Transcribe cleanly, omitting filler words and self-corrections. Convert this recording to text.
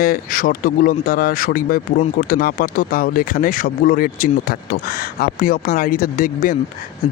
শর্তগুলো তারা সঠিকভাবে পূরণ করতে না পারতো, তাহলে এখানে সবগুলো রেড চিহ্ন থাকতো। আপনি আপনার আইডিতে দেখবেন।